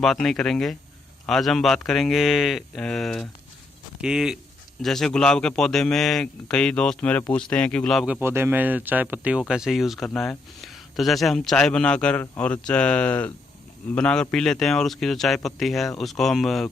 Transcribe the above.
बात नहीं करेंगे। आज हम बात करेंगे कि जैसे गुलाब के पौधे में कई दोस्त मेरे पूछते हैं कि गुलाब के पौधे में चाय पत्ती को कैसे यूज़ करना है। तो जैसे हम चाय बनाकर पी लेते हैं और उसकी जो चाय पत्ती है उसको हम